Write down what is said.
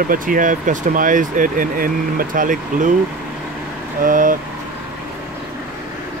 But he have customized it in metallic blue.